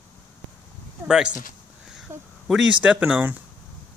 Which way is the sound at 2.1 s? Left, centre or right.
Right.